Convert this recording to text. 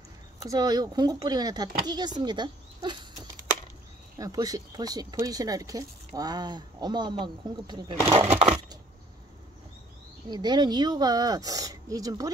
그래서 이거 공급뿌리 그냥 다 띄겠습니다. 보이시나 이렇게? 와, 어마어마하게 공급뿌리가 이렇게 내는 이유가 이 지금 뿌리.